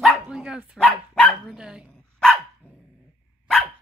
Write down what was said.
What we go through every day.